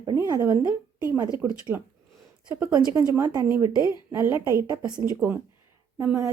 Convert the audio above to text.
பண்ணி அதை வந்து டீ மாதிரி குடிச்சிக்கலாம். ஸோ இப்போ கொஞ்சம் கொஞ்சமாக தண்ணி விட்டு நல்லா டைட்டாக பிசைஞ்சுக்கோங்க. நம்ம.